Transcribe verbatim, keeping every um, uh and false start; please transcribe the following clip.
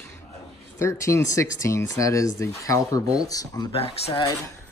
thirteen sixteens, that is the caliper bolts on the back side.